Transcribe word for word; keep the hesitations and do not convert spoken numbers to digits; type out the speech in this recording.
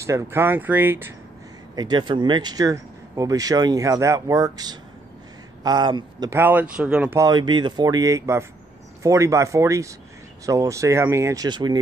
Instead of concrete, a different mixture. We'll be showing you how that works. Um, the pallets are gonna probably be the forty-eight by forty by forties. So we'll see how many inches we need.